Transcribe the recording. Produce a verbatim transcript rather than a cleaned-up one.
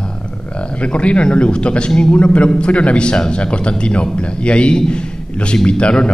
Recorrieron, no le gustó casi ninguno, pero fueron a Bizancio, a Constantinopla, y ahí los invitaron a